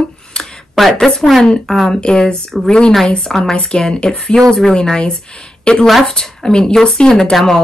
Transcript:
But this one is really nice on my skin. It feels really nice. It left, I mean, you'll see in the demo,